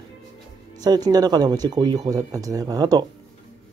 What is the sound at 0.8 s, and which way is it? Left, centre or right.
Speech, centre.